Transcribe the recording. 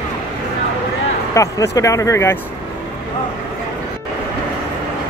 Come, let's go down over here, guys.